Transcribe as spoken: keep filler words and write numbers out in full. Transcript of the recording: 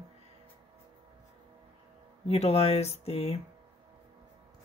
Utilize the